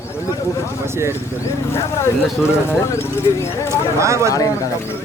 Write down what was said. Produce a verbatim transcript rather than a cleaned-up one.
என்ன ஸ்டூடியோ?